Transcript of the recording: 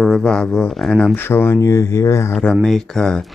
Revival, and I'm showing you here how to make a